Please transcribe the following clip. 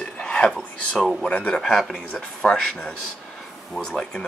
Heavily. So what ended up happening is that freshness was like in the